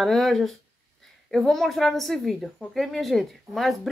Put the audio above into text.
Laranjas. Eu vou mostrar nesse vídeo, ok, minha gente? Mas